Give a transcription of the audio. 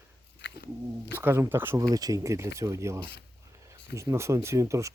Скажімо так, що величенький для цього діла. На сонці він трошки.